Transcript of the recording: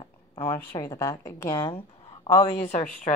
I want to show you the back again. All these are stretched.